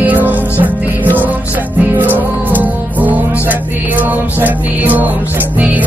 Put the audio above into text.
Om Shakti Om Shakti Om Om Shakti Om Shakti Om Shakti.